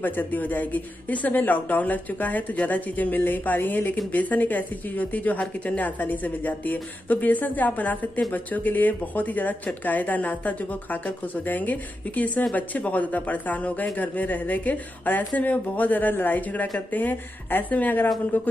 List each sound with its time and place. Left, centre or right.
0.0 s speech: left